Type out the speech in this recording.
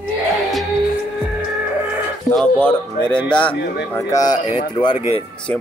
Estamos por merendar acá en este lugar que siempre.